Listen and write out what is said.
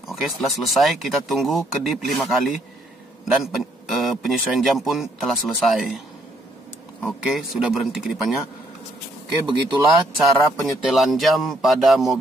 Oke, setelah selesai kita tunggu kedip 5 kali dan penyesuaian jam pun telah selesai. Oke, sudah berhenti kedipannya. Oke, begitulah cara penyetelan jam pada mobil.